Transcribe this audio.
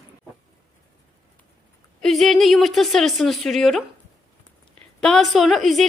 Üzerine yumurta sarısını sürüyorum. Daha sonra üzerine